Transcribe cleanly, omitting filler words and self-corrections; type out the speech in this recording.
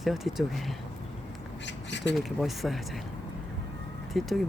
뒤쪽에 이렇게 멋있어요. 저희. 뒤쪽이.